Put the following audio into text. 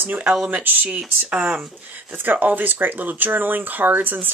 New element sheet that's got all these great little journaling cards.